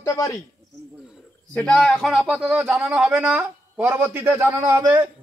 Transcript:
পারি, সেটা এখন আপাতত জানানো হবে না, পরবর্তীতে জানানো হবে।